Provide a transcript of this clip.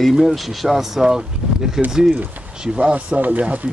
לאימר 16, לחזיר 17, להפיפית.